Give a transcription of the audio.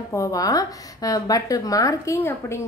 போவாள். But marking அப்படிங்க.